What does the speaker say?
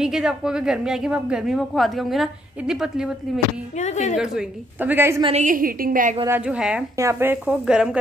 के जब आपको अगर गर्मी आएगी, मैं आप गर्मी में आपको हाथ दिखाऊंगी ना, इतनी पतली पतली मेरी फिंगर्स होंगी। तभी गाइस मैंने ये हीटिंग बैग वाला जो है यहाँ पे देखो गर्म।